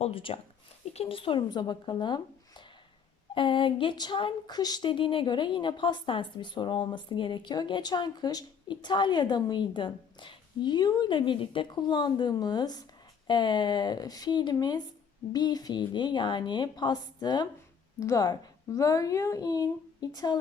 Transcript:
Olacak. İkinci sorumuza bakalım. Geçen kış dediğine göre yine past tense bir soru olması gerekiyor. Geçen kış İtalya'da mıydın? You ile birlikte kullandığımız fiilimiz be fiili, yani past'ı were. Were you in Italy?